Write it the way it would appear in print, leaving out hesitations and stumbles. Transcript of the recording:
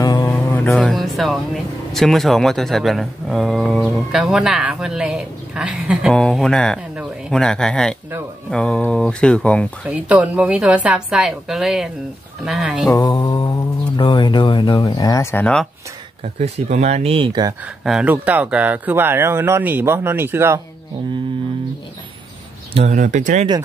ໂດຍ ຊື້ມືສອງນີ້. ຊື້ມືສອງບໍ່ໂທລະສັບເຈົ້ານະ? ກໍຫົວໜ້າເພິ່ນແຫຼະ. ໂອ້ ຫົວໜ້າ. ໂດຍ. ຫົວໜ້າຂາຍໃຫ້. ໂດຍ. ໂອ້ ຊື້ຂອງ ອີ່ຕົນບໍ່ມີໂທລະສັບໃຊ້ ກໍເລີຍອັນນັ້ນໃຫ້. ໂອ້ ໂດຍ ໂດຍ ໂດຍ ຊະເນາະ ກໍຄືຊິປະມານນີ້ ກໍລູກເຕົ້າກໍຄືວ່າເນາະ ນອນນີ້ບໍ່? ນອນນີ້ຄືເກົ່າ. ແມ່ນໆ. ໂດຍ ໂດຍ ເປັນຈັ່ງໃດເລື່ອງ